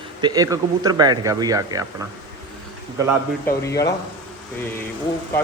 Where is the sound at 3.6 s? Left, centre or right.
Centre.